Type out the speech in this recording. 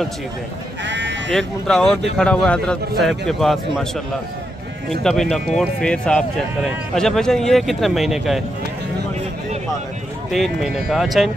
चीज़ है। एक मुंद्रा और भी खड़ा हुआ है हजरत साहब के पास माशाल्लाह। इनका भी नकोट फेस आप चेक करें। अच्छा भाईजान, ये कितने महीने का है? 3 महीने का। अच्छा।